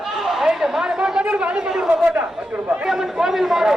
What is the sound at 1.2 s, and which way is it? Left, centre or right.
Speech, right.